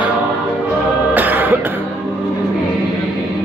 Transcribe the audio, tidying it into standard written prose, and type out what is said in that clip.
(no speech)